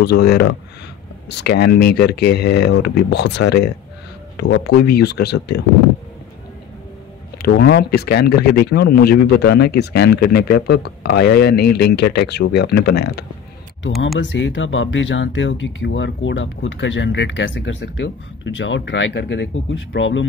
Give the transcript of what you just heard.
वगैरह, स्कैन मी करके है और भी बहुत सारे हैं, तो आप कोई भी यूज़ कर सकते हो। तो वहाँ आप स्कैन करके देखना और मुझे भी बताना कि स्कैन करने पे आपका आया या नहीं लिंक या टेक्स्ट जो भी आपने बनाया था। तो हाँ, बस यही था। आप भी जानते हो कि QR code आप खुद का जनरेट कैसे कर सकते हो, तो जाओ ट्राई करके देखो, कुछ प्रॉब्लम।